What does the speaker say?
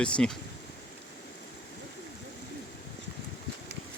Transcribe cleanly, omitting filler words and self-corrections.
Сніг.